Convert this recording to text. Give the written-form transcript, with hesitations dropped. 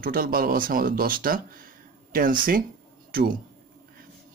Total bulb আছে আমাদের 10টা, 10C2।